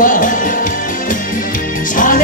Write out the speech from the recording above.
자네.